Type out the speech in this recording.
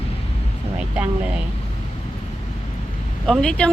สวยจังเลย อมดิจุม